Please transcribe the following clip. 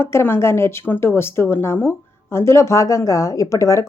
క్రమంగా నేర్చుకుంటూ వస్తూ ఉన్నాము. అందులో భాగంగా ఇప్పటి వరకు.